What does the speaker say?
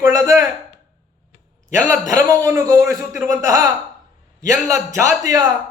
ಕೊಳ್ಳದೆ ಎಲ್ಲ ಧರ್ಮವನ್ನು ಗೌರವಿಸುತ್ತಿರುವಂತಹ, ಎಲ್ಲ ಜಾತಿಯ.